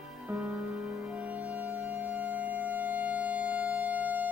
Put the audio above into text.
(no speech)